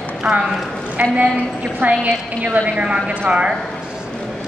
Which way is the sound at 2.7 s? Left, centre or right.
Right.